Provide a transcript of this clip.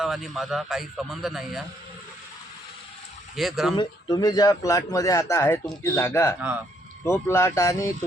आणि माझा काही संबंध नाही आहे. हे ग्राम तुम्ही ज्या प्लॉटमध्ये आता आहे तुमची जागा, तो प्लॉट आणि.